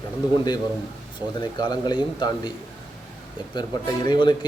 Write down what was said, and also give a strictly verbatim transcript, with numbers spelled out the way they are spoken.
நடந்து கொண்டே வரும் சோதனை காலங்களையும் தாண்டி எப்பேற்பட்ட இறைவனுக்கு.